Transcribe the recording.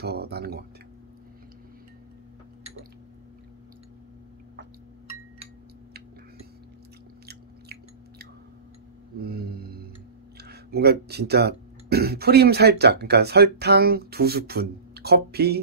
더 나는 것 같아요. 뭔가 진짜 프림 살짝, 그러니까 설탕 2스푼, 커피